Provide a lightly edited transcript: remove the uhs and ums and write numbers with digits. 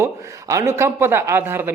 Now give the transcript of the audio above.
ಅನುಕಂಪದ ಆಧಾರದ.